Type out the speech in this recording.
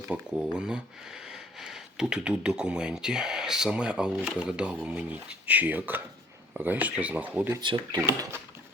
Запаковано. Тут ідуть документи. Саме АО передало мені чек. Решта знаходиться тут.